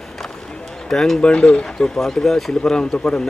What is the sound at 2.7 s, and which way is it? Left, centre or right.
Speech, centre.